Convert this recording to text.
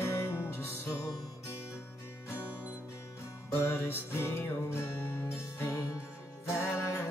And your soul, but it's the only thing that I.